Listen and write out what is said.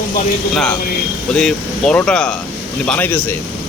না, ওদের পরোটা উনি বানাইতেছে।